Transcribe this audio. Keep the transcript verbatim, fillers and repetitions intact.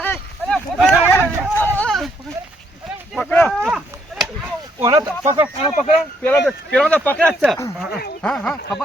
પકડો ઓના તો- પકડો, ઓના પકડો. પેલા તો પેલા તો પકડ્યા જ છે. હા હા ખબર.